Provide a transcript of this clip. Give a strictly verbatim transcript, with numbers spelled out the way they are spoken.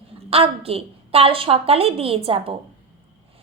আজ্ঞে, কাল সকালে দিয়ে যাব।